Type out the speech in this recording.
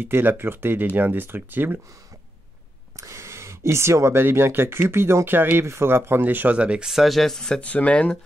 La pureté et les liens indestructibles. Ici, on voit bel et bien qu'il y a Cupidon qui arrive. Il faudra prendre les choses avec sagesse cette semaine.